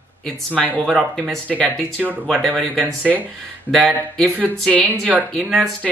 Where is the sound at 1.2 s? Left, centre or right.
Centre.